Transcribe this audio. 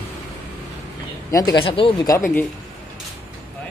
Yang 31 digarap nggih.